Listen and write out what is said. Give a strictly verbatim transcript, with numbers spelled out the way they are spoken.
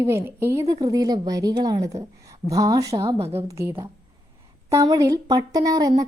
ഏത് കൃതിയിലെ വരികളാണിത്? ഭാഷ ഭഗവത്ഗീത. തമിഴിൽ പട്ടനാർ എന്ന